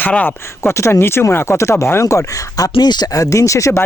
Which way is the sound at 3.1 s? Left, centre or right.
Left.